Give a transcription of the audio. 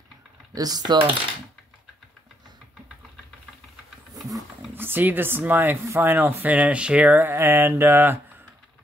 This is the... See, this is my final finish here, and